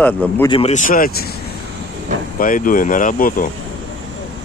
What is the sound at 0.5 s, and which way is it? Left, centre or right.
Speech, left.